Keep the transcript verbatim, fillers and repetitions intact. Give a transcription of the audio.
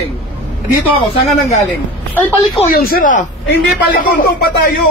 Dito ako, saan ka nanggaling? Ay, paliko yun, sir ah. Eh, hindi paliko pa tayo.